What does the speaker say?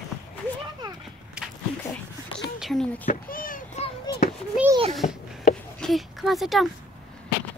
Yeah. Okay, keep turning the camera. Okay, come on, sit down.